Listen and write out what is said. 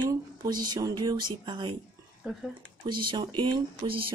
Position 2 aussi pareil. Position 1, position.